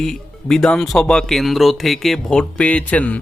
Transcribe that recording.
বিধানসভা কেন্দ্র থেকে ভোট পেয়েছেন।